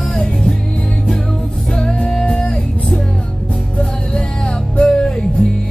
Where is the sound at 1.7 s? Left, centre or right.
Centre.